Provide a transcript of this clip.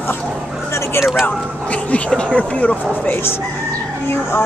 I gotta get around to get your beautiful face. You are.